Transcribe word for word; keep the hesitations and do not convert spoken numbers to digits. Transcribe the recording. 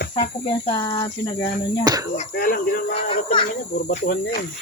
Sakop yan sa pinagano niya. Kaya lang, di naman makakata naman yan. Puro batuhan niya yun.